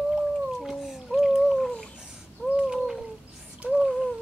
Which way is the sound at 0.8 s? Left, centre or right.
Centre.